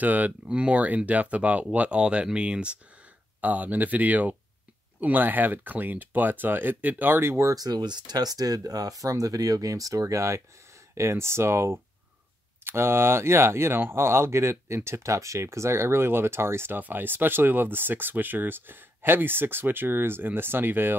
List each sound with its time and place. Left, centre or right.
0.0 s speech: right
7.2 s speech: right
7.4 s speech: right